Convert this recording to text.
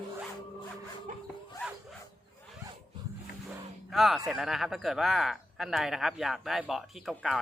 ก็เสร็จแล้วนะครับ ถ้าเกิดว่าท่านใดนะครับ อยากได้เบาะที่เก่าๆ